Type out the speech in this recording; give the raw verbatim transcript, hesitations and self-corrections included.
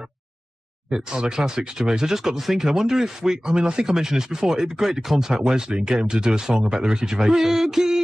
It's Oh, the classics, Gervais. I just got to thinking, I wonder if we... I mean, I think I mentioned this before. It'd be great to contact Wesley and get him to do a song about the Ricky Gervais show. Ricky.